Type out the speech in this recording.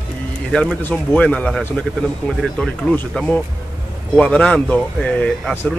Y realmente son buenas las relaciones que tenemos con el director. Incluso estamos cuadrando hacer